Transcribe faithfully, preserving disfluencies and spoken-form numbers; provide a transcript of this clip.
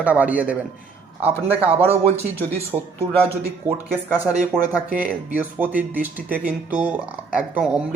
বাড়িয়ে দেবেন। আপনাদেরকে আবারও বলছি, যদি শত্রুরা যদি কোর্ট কেস কাছারি করে থাকে, বৃহস্পতির দৃষ্টিতে কিন্তু একদম অমৃত।